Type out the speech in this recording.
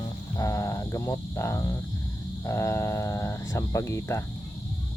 Gamot ang sampagita.